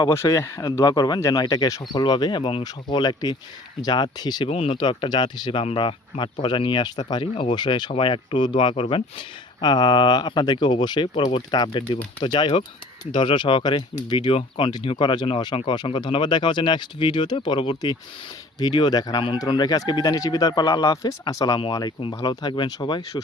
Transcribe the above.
অবশ্যই দোয়া করবেন যেন এটাকে সফলভাবে এবং সফল একটি জাত হিসেবে, উন্নত একটা জাত হিসেবে আমরা মাঠ পর্যায়ে নিয়ে আসতে পারি। অবশ্যই সবাই একটু দোয়া করবেন। আপনাদেরকে অবশ্যই পরবর্তীতে আপডেট দিব। তো যাই হোক, ধৈর্য সহকারে ভিডিও কন্টিনিউ করার জন্য অসংখ্য অসংখ্য ধন্যবাদ। দেখা হচ্ছে নেক্সট ভিডিওতে। পরবর্তী ভিডিও দেখার আমন্ত্রণ রেখে আজকে বিদায় নিচ্ছি। বিদায় পালা, আল্লাহ হাফিজ, আসসালামু আলাইকুম। ভালো থাকবেন সবাই, সুস্থ।